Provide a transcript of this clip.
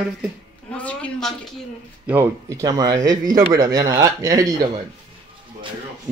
No chicken back. Chicken. Yo, the camera heavy, you know, brother. Me not hot me already, you know, man.